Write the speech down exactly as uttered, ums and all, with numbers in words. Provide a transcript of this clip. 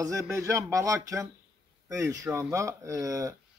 Azerbaycan Balakent'teyiz şu anda. Ee,